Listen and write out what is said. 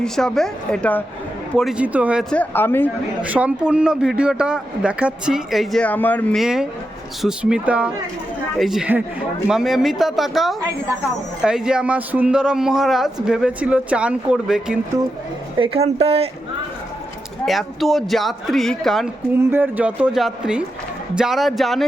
হিসাবে এটা পরিচিত হয়েছে। আমি সম্পূর্ণ ভিডিওটা দেখাচ্ছি। এই যে আমার মেয়ে সুস্মিতা, এই যে মামি মিতা তাকাও, এই যে আমার সুন্দরম মহারাজ ভেবেছিল চান করবে, কিন্তু এখানটায় এত যাত্রী, কারণ কুম্ভের যত যাত্রী যারা জানে।